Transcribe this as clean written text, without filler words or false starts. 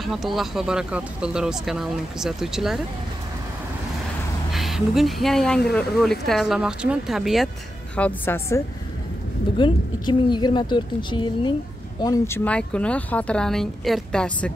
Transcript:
Rahmatulloh va barakatuh, Dildor kanalining kuzatuvchilari. Bugun yana yangi rolik tayyorlamoqchiman. Tabiat hodisasi. Bugun 2024-yilning 10 may kuni, xotiraning ertasi.